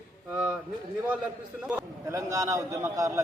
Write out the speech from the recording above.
నివాళులు అర్పిస్తున్నాం. తెలంగాణ ఉద్యమకారుల.